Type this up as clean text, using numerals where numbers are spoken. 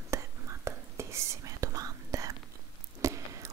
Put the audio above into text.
Ma tantissime domande.